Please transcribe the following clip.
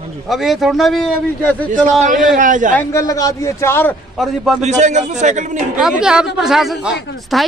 अब ये थोड़ा ना भी अभी जैसे चला एंगल लगा दिए चार और ये बंद। इस एंगल से साइकिल भी नहीं। अब क्या आप प्रशासन स्थायी।